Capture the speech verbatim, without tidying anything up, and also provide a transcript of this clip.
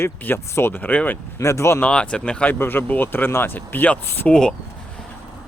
п'ятсот гривень, не дванадцять, нехай би вже було тринадцять, п'ятсот.